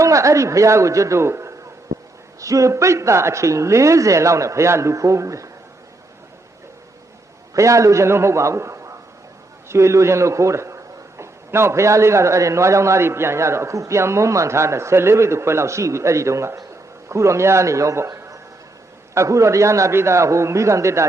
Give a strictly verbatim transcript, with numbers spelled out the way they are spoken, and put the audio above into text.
ကအဲ့ဒီဘုရားကိုကျွတ်တို့ရွှေပိတ်တာအချိန်လေးဆယ်လောက်နဲ့ဘုရားလူခိုးဘူးတယ်။ဘုရားလူချင်လို့မဟုတ်ပါဘူး။ရွှေလူချင်လို့ခိုးတာ။နောက်ဘုရားလေးကတော့အဲ့ဒီနွားကျောင်းသားတွေပြန်ရတော့အခုပြန်မွမ်းမှန်ထားတဲ့ဆယ့်လေးပိတ်ခွဲလောက်ရှိပြီအဲ့ဒီတုန်းက။ခုတော့များနေရောပေါ့။အခုတော့တရားနာပိတာဟိုမိကန်တစ်တာ။